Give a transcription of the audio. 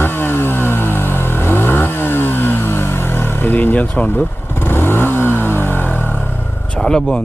ఇది engine sound చాలా బాగుంది.